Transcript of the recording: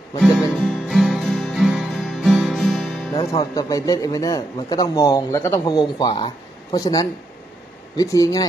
มันจะเป็น แล้วพอจะไปเล่น A minor มันก็ต้องมองแล้วก็ต้องพะวงขวา เพราะฉะนั้น วิธีง่าย